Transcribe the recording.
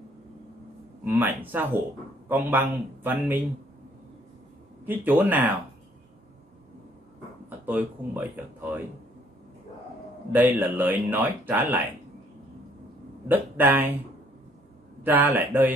Mạnh xã hội, công bằng, văn minh. Cái chỗ nào mà tôi không bao giờ thấy. Đây là lời nói trả lại đất đai, trả lại